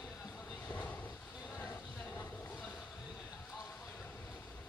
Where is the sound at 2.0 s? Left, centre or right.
Left.